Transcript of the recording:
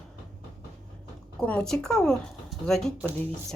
Кому цікаво, зайдіть, подивіться.